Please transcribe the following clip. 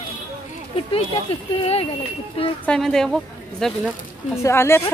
Kwtwi cha kwtwi, belai kwtwi. Sai man de bo, jalebi no. Ase ale.